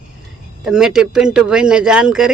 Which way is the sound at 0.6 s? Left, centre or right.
Centre.